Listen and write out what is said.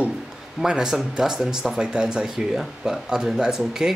Mine has some dust and stuff like that inside here, yeah? But other than that, it's okay.